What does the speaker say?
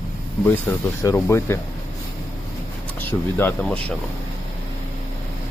Бистро то все робити, щоб віддати машину.